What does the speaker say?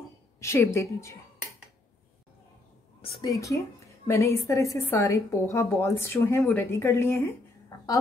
Shape दे दीजिए। देखिए मैंने इस तरह से सारे पोहा बॉल्स जो हैं वो रेडी कर लिए हैं। अब